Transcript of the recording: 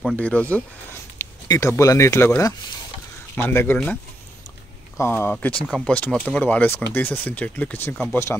ఈరోజు ఈ టబ్బులన్నింటిలో కూడా మన దగ్గర ఉన్న కిచెన్ కంపోస్ట్ మొత్తం కూడా వాడేసుకుని తీసేసిన చెట్లు కిచెన్ కంపోస్ట్.